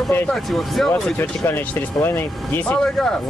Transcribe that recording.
5, 20, вертикальная 4,5, 10.